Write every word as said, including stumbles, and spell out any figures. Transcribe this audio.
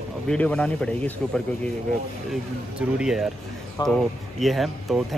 Video बनानी पड़ेगी इसके ऊपर क्योंकि ज़रूरी है यार। हाँ। तो ये है, तो।